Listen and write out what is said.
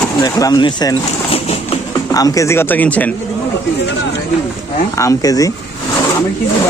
দেখলাম নিছেন। আম কেজি কত কিনছেন? আম কেজি? আমের কেজি।